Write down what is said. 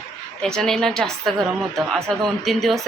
त्याच्याने ना जास्त गरम होतं. असं 2-3 दिवस.